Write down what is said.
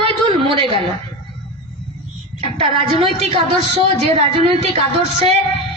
মহিদুল মরে গেল। একটা রাজনৈতিক আদর্শ, যে রাজনৈতিক আদর্শে